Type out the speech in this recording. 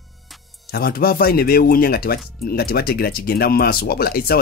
Abantu baavaayo ne beewuunya nga tebategeera kigenda mu maaso, wabula essaawa.